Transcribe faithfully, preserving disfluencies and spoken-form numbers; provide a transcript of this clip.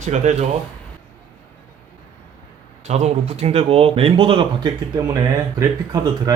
가 되죠. 자동으로 부팅되고 메인보드가 바뀌었기 때문에 그래픽카드 드라이버.